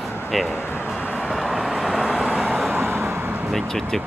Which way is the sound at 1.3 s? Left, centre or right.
Centre.